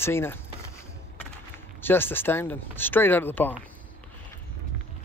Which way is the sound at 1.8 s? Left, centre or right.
Centre.